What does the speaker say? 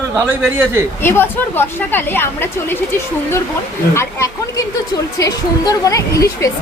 ভালোই বেরিয়েছে। এবছর বর্ষাকালে আমরা চলে এসেছি সুন্দরবন, আর এখন কিন্তু চলছে সুন্দরবনের ইলিশ ফেস্টিভ্যাল।